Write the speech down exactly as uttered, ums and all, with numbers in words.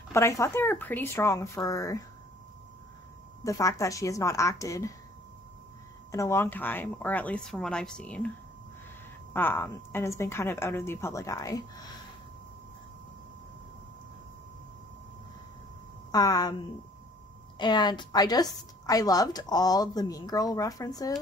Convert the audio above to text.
But I thought they were pretty strong for the fact that she has not acted in a long time, or at least from what I've seen, um, and has been kind of out of the public eye. Um, and I just, I loved all the Mean Girl references.